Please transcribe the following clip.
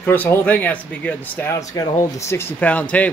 Of course, the whole thing has to be good and stout. It's got to hold the 60-pound table.